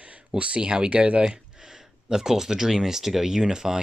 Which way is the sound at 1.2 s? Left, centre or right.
Right.